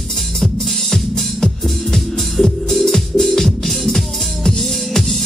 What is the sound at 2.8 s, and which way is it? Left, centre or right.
Music, centre.